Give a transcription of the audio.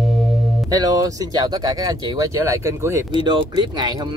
Hello, xin chào tất cả các anh chị quay trở lại kênh của Hiệp. Video clip ngày hôm